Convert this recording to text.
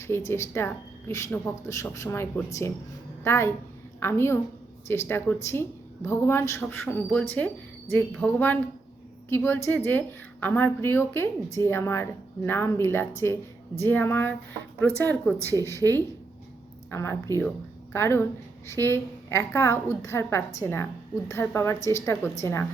সেই চেষ্টা কৃষ্ণ ভক্ত সবসময় করছে। তাই আমিও চেষ্টা করছি। ভগবান সব বলছে যে, ভগবান কি বলছে যে আমার প্রিয়কে যে আমার নাম বিলাচ্ছে, যে আমার প্রচার করছে, সেই আমার প্রিয়। কারণ সে একা উদ্ধার পাচ্ছে না, উদ্ধার পাওয়ার চেষ্টা করছে না।